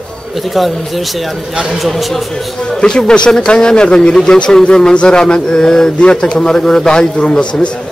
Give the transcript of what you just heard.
Öteki abimize işte yani yardımcı olmaya çalışıyoruz. Peki bu başarının kaynağı nereden geliyor? Genç oyuncu olmanıza rağmen diğer takımlara göre daha iyi durumdasınız.